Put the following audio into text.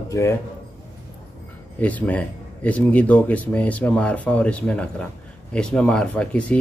जो है इसमें है। इसम की दो किस्में, इसमें मारफा और इसमें नकरा। इसमें मारफा किसी